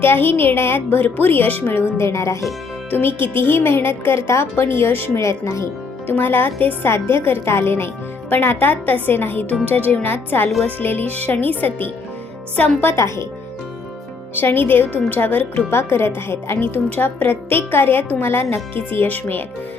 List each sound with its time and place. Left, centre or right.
0.0 s a woman's voice: left
1.8 s speech: left
2.9 s a woman's voice: left
5.2 s speech: left
6.1 s a woman's voice: left
13.0 s speech: left
14.3 s a woman's voice: left
15.7 s a woman's voice: left
16.6 s a woman's voice: left